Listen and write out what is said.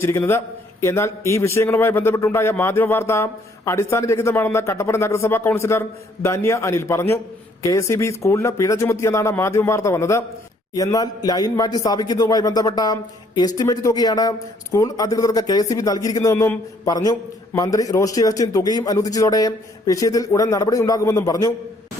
ിരിക്കുന്നത്. എന്നാൽ ഈ വിഷയങ്ങളുമായി ബന്ധപ്പെട്ടുണ്ടായ മാധ്യമ വാർത്ത അടിസ്ഥാനരഹിതമാണെന്ന് കട്ടപ്പന നഗരസഭാ കൌൺസിലർ ധന്യ അനിൽ പറഞ്ഞു. KSEB സ്കൂളിന് പിഴ ചുമത്തിയെന്നാണ് മാധ്യമ വാർത്ത വന്നത്. എന്നാൽ ലൈൻ മാറ്റി സ്ഥാപിക്കുന്നതുമായി ബന്ധപ്പെട്ട എസ്റ്റിമേറ്റ് തുകയാണ് സ്കൂൾ അധികൃതർക്ക് KSEB നൽകിയിരിക്കുന്നതെന്നും പറഞ്ഞു. മന്ത്രി റോഷി അഗസ്റ്റിൻ തുകയും അനുവദിച്ചതോടെ വിഷയത്തിൽ ഉടൻ നടപടിയുണ്ടാകുമെന്നും പറഞ്ഞു.